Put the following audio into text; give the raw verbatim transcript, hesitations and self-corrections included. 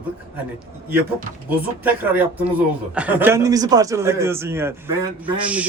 Hani yapıp bozup tekrar yaptığımız oldu. Kendimizi parçaladık Evet. diyorsun yani. Beğen, beğenmedik.